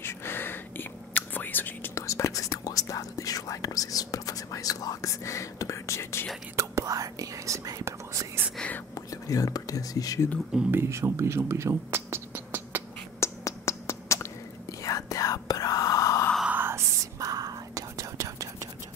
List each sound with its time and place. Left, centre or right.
0.0 s whispering: left
2.0 s whispering: left
6.5 s whispering: right
6.9 s whispering: right
8.9 s whispering: left
10.7 s speech: right
13.2 s a sound: left
14.8 s whispering: left
16.5 s whispering: right
17.0 s whispering: right